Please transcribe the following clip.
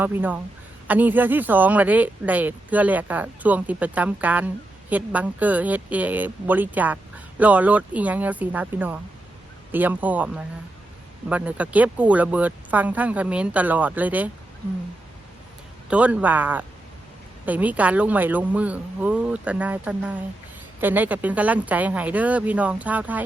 นาะพี่น้อง อันนี้เทื่อที่สองแล้วเด้ ได้เทื่อแรกก็ช่วงที่ประจำการเฮ็ดบังเกอร์เฮ็ดบริจาคล้อรถอีหยังจั่งซี้นะพี่น้อง เตรียมพร้อมนะ บัดนี้ก็เก็บกู้ระเบิดฝั่งทางเขมรตลอดเลยเด้ จนว่าได้มีการลงไม้ลงมือ โอ้ ตาหน่าย ตาหน่าย จั่งใดก็เป็นกำลังใจให้เด้อพี่น้องชาวไทย